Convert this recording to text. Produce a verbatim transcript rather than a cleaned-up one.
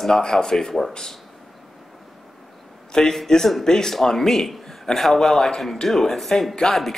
Not how faith works. Faith isn't based on me and how well I can do, and thank God, because